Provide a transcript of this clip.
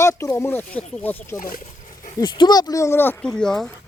Rahat dur amına eşek sokası da. Üstüme atlıyorsun, rahat dur ya.